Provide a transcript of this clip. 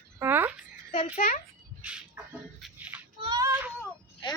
ఆ? తెలుసా?